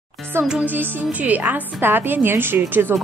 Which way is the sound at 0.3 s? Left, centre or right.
Right.